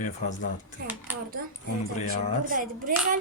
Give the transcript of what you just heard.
Fazla attın. Ha, pardon. Evet Onu buraya arkadaşlar, at. buradaydı. Buraya geldi.